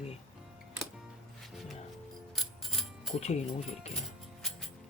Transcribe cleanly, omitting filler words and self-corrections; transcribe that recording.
고체이 나오죠, 이렇게.